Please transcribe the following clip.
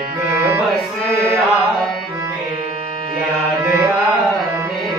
बस आपके याद आने।